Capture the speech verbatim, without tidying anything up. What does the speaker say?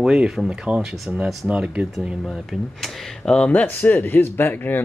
Away from the conscious, and that's not a good thing in my opinion. Um, that said, his background